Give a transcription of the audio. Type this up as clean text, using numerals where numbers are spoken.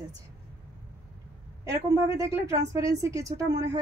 এরকমভাবে দেখলে ট্রান্সপারেন্সি কিছুটা মনে হয়।